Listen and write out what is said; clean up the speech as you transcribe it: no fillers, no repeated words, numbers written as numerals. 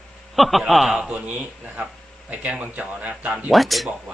เดี๋ยวเราจะเอาตัวนี้นะครับ ไปแกล้งบังจอนะครับตามที่ผมได้บอกไว้